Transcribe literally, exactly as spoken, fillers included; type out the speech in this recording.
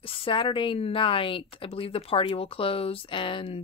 Saturday night, I believe the party will close and